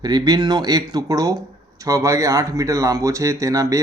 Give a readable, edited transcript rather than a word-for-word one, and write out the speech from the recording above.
રિબિનનો એક ટુકડો 6/8 મીટર લાંબો છે. તેના બે